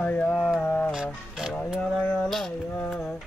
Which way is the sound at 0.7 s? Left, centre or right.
Left.